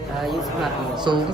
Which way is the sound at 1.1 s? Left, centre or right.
Centre.